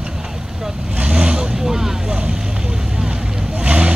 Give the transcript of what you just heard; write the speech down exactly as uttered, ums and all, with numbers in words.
Uh, trust me, I have four forty as well.